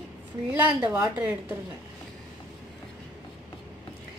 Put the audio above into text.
ஃபுல்லாக அந்த வாட்டர் எடுத்துருங்க.